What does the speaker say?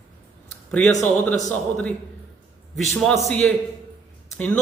ಪ್ರಿಯ ಸಹೋದರ ಸಹೋದರಿ, ವಿಶ್ವಾಸಿಯೇ.